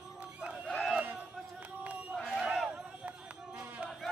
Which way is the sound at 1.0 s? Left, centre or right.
Centre.